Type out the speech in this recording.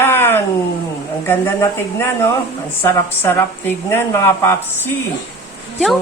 Ang ganda na tignan, no? Ang sarap-sarap tignan, mga papsi. Don't